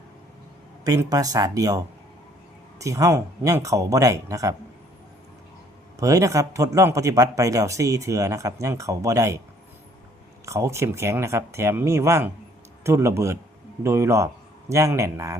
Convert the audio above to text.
เป็นปราสาทเดียว ที่เฮายังเข้าบ่ได้นะครับ เผยนะครับ ทดลองปฏิบัติไปแล้ว4เทื่อนะครับ ยังเข้าบ่ได้ เขาเข้มแข็งนะครับ แถมมีวาง ทุ่นระเบิดโดยรอบอย่างแน่นหนา